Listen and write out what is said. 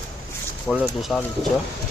Quality સારી જ છે.